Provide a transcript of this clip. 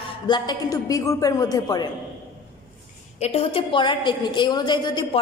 ব্লাডটা কিন্তু বি গ্রুপের মধ্যে পড়ে। এটা হচ্ছে পড়ার টেকনিক। এই অনুযায়ী যদি